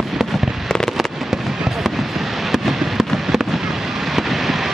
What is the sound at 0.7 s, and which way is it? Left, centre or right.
Fireworks, centre.